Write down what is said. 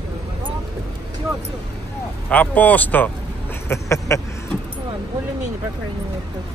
A posto. Ладно, более-менее, по крайней мере.